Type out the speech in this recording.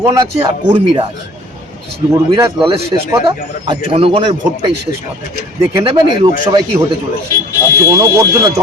আছে আর কর্মীরা আছে। কর্মীরা দলের শেষ কথা, আর জনগণের ভোটটাই শেষ কথা। দেখে নেবেন এই লোকসভায় কি হতে চলেছে। জনগর্জনা।